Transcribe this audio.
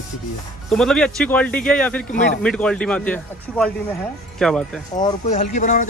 की है। तो मतलब ये अच्छी क्वालिटी की है या फिर मिड क्वालिटी में आती है? अच्छी क्वालिटी में है। क्या बात है। और कोई हल्की बनाना।